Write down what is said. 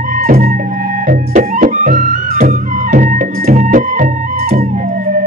(no speech)